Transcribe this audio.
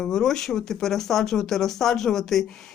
Вирощувати, пересаджувати, розсаджувати.